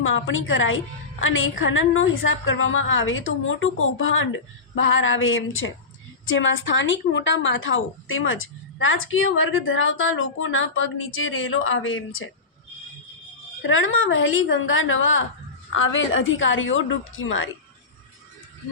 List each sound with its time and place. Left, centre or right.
0.0 s a woman's voice: left
13.6 s a woman's voice: left